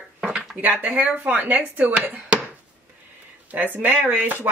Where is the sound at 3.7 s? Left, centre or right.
Right.